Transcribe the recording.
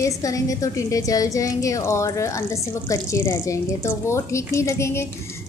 तेज़ करेंगे तो टिंडे जल जाएंगे और अंदर से वो कच्चे रह जाएंगे, तो वो ठीक नहीं लगेंगे।